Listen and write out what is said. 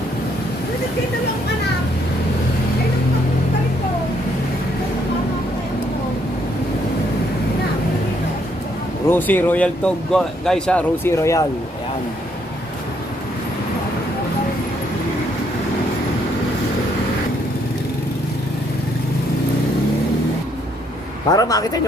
Dito lang anak. Ay, nung pagbalik ko. Rosie Royal to guys ha, Rosie Royal. Ayan. Para makita nyo.